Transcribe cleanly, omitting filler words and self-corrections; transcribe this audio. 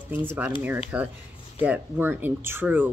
Things about America that weren't true.